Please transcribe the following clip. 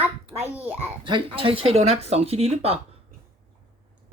ไป ใช่โดนัทสองชิ้นนี้หรือเปล่า?